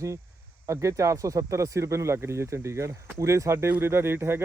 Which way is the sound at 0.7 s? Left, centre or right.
Right.